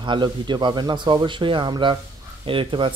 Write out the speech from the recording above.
ভালো ভিডিও পাবেন না। সো অবশ্যই আমরা দেখতে পাচ্ছি।